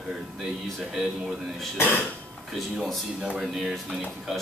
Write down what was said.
Or they use their head more than they should, because you don't see nowhere near as many concussions.